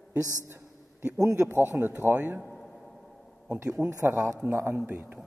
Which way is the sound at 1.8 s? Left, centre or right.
Right.